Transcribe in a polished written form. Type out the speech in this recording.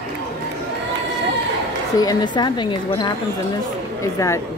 See, and the sad thing is what happens in this is that